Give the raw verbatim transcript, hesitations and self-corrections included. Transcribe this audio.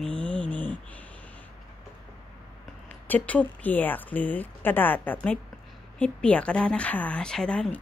นี้นี่ เช็ดชู่เปียกหรือกระดาษแบบไม่ ไม่เปียกก็ได้นะคะ ใช้ได้เหมือน